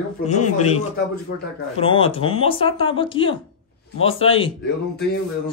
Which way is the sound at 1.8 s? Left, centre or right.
Centre.